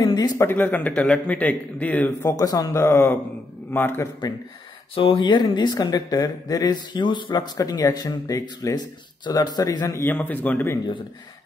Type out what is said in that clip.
In this particular conductor, let me take the focus on the marker pin. So here in this conductor, there is huge flux cutting action takes place. So that's the reason EMF is going to be induced.